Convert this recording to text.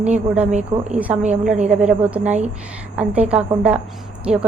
కూడా మీకు ఈ సమయంలో నెరవేరబోతున్నాయి. అంతేకాకుండా ఈ యొక్క